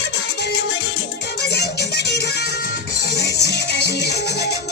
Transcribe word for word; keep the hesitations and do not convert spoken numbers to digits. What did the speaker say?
Babban lamari ne, ba zan ki faɗi ba.